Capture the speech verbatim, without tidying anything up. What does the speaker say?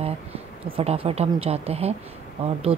है। तो फटाफट हम जाते हैं और दो।